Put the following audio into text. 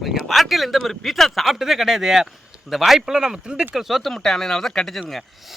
என் வாழ்க்கையில் இந்த மாதிரி பீட்சா சாப்பிட்டதே கிடையாது. இந்த வாய்ப்பெல்லாம் நம்ம திண்டுக்கல் சோத்து முட்டை ஆனதுனால தான் கிடைச்சதுங்க.